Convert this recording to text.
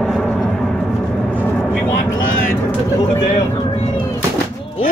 We want blood. Oh, damn.